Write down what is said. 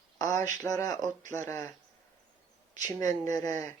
Ağaçlara, otlara, çimenlere.